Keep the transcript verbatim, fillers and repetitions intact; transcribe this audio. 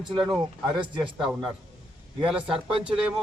సర్పంచ్లను arrest చేస్తా ఉన్నారు. ఇవాళ సర్పంచులేమో.